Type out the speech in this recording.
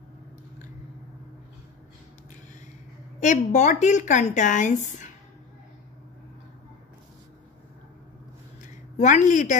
A bottle contains 1 liter.